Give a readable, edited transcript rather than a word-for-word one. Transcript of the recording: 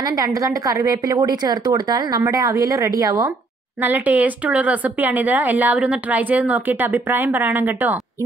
2 തണ്ട് കറിവേപ്പില കൂടി ചേർത്ത് കൊടുത്താൽ നമ്മുടെ അവിയൽ റെഡിയാവും. നല്ല ടേസ്റ്റുള്ള റെസിപ്പിയാണിത്. എല്ലാവരും ഒന്ന് ട്രൈ ചെയ്ത് നോക്കിയിട്ട് അഭിപ്രായം പറയണം കേട്ടോ.